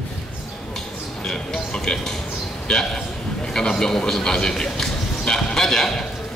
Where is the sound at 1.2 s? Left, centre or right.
Centre.